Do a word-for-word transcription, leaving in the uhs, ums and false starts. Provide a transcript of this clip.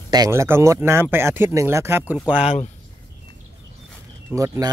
แต่งแล้วก็งดน้ำไปอาทิตย์หนึ่งแล้วครับ คุณกวาง งดน้ำ